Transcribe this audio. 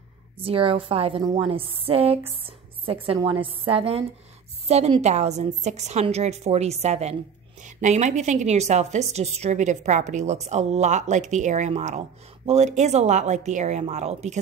0, 5, and 1 is 6. 6 and 1 is 7. 7,647. Now you might be thinking to yourself, this distributive property looks a lot like the area model. Well, it is a lot like the area model because